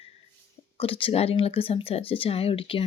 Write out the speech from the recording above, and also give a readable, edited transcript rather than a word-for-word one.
കുറച്ച് കാര്യങ്ങളൊക്കെ സംസാരിച്ച് ചായ കുടിക്കുകയാണ്.